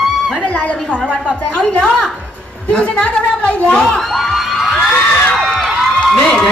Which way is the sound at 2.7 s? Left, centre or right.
Left.